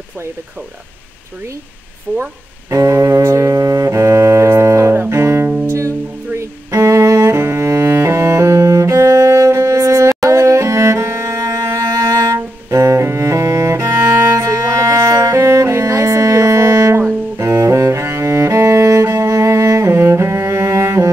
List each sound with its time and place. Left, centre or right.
2.1 s speech: right
2.7 s double bass: right
5.7 s music: right
12.4 s cello: right